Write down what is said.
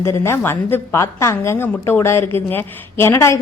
வந்திருந்தேன். வந்து பார்த்தா அங்கங்கே முட்டை ஓடாக இருக்குதுங்க. என்னடா இது?